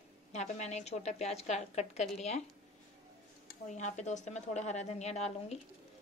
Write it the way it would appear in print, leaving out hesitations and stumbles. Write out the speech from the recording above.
यहाँ पे मैंने एक छोटा प्याज कट कर लिया है और यहाँ पे दोस्तों मैं थोड़ा हरा धनिया डालूंगी।